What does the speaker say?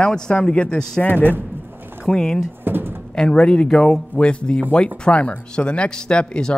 Now it's time to get this sanded, cleaned, and ready to go with the white primer. So the next step is our